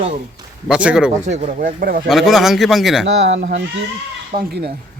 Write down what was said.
গরু। বাছাই করা গরু। বাছাই করা গরু, একবারে বাছাই। মানে কোনো হাঙ্কি পাঙ্কি না? না, হানকি পাঙ্কি না।